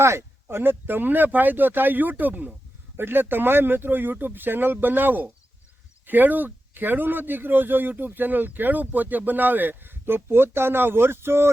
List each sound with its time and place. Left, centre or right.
0.0 s speech: right